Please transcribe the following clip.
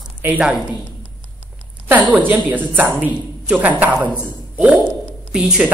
，A 大于 B。但如果你今天比的是张力，就看大分子哦，B 却。